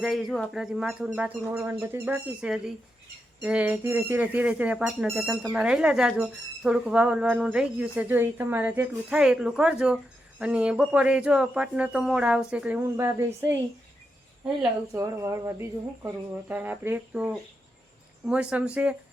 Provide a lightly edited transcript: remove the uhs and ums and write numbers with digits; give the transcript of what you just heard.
જઈ જો આપણે હજી માથું ને બાથું ઓળવાનું બધું બાકી છે હજી. એ ધીરે ધીરે ધીરે ધીરે પાર્ટનર કે તમે તમારે હૈલા જાજો, થોડુંક વાવલવાનું રહી ગયું છે, જો એ તમારે જેટલું થાય એટલું કરજો. અને બપોરે જો પાર્ટનર તો મોડા આવશે એટલે હું બા બે સહી હૈલા આવજો હળવા હળવા. બીજું શું કરવું? અત્યારે આપણે એક તો મોસમ છે.